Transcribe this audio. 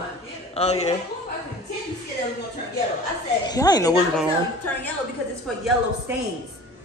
Oh yeah. Y'all ain't know what's going on. Turn yellow because it's for yellow stains.